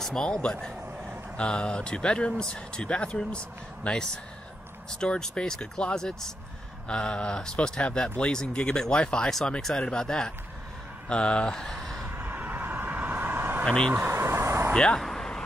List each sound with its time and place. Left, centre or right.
0.0 s speech: centre
12.1 s vehicle: right
13.4 s vehicle: right
13.7 s speech: centre
13.9 s vehicle: right
14.7 s speech: centre
15.0 s a sound: centre